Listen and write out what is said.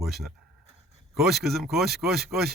Boşuna. Koş kızım, koş koş koş.